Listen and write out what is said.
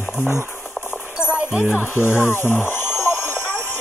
Yeah, so I have some.